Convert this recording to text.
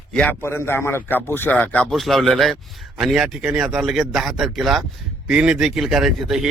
यापर्यंत आम्हाला कापूस कापूस लावलेला आहे आणि या ठिकाणी आता लगेच 10 तारखेला पेरणी देखील करायची. तर ही.